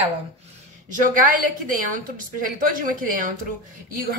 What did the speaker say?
Jogar ele aqui dentro, despejar ele todinho aqui dentro e